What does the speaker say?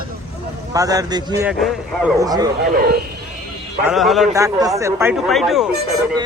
বাজার দেখি আগে বুঝি। হ্যালো হ্যালো ডাকতেছে, পাইটু পাইটু।